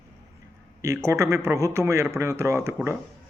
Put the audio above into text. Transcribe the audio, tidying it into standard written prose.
ఈ కూటమి ప్రభుత్వం ఏర్పడిన తర్వాత కూడా.